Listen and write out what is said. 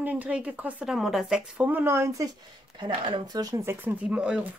Den Dreh gekostet haben oder 6,95. Keine Ahnung, zwischen 6 und 7 Euro.